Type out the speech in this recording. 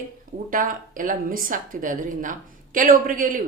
ಊಟ ಎಲ್ಲ ಮಿಸ್ ಆಗ್ತಿದೆ. ಅದರಿಂದ ಕೆಲವೊಬ್ಬರಿಗೆ ಇಲ್ಲಿ.